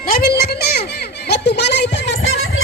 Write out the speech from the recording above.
नाही मिळणार ना? मग तुम्हाला इथं बसावंच.